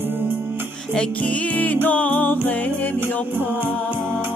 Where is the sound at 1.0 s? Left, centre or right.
Left.